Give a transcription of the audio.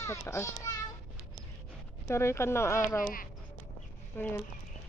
Sa taas. Tarikan ng araw. Ayan.